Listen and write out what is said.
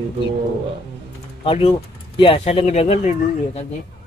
Gitu. Kalau ya saya dengar-dengar dari dulu ya kan nih.